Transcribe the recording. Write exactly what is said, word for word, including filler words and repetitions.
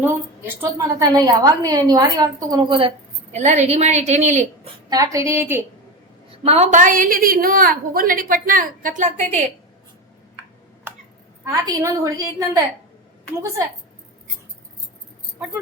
ಎಷ್ಟೊತ್ತು ಮಾಡತಾನ? ಯಾವಾಗ ನೀ ಯಾವಾಗ ಯಾವಾಗ ತಗೊಂಡ್ ಹೋಗೋದ? ಎಲ್ಲ ರೆಡಿ ಮಾಡಿ ಇಟ್ಟೇನಿ ಇಲ್ಲಿ, ತಾಟ್ ರೆಡಿ ಐತಿ. ಮಾವ ಬಾ, ಎಲ್ಲಿದಿ ಇನ್ನೂ? ಹೋಗೋಣ ನಡಿ ಪಟ್ನ, ಕತ್ಲಾಗ್ತೈತಿ. ಆತಿ, ಇನ್ನೊಂದು ಹೋಳಿಗೆ ಐತಿ ನಂದ, ಮುಗುಸ. ಪಟ್.